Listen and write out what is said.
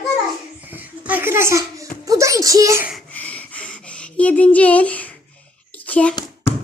Arkadaşlar bu da 2. Yedinci el. 2.